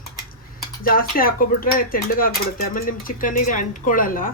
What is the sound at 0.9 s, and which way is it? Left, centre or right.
Speech, left.